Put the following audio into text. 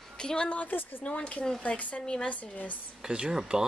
Can you unlock this? Because no one can, like, send me messages. Because you're a bum.